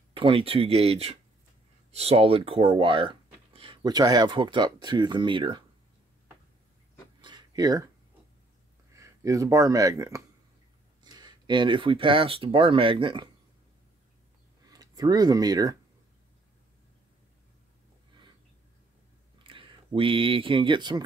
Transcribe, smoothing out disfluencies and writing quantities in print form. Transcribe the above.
22 gauge solid core wire, which I have hooked up to the meter. Here is a bar magnet. And if we pass the bar magnet through the meter, we can get some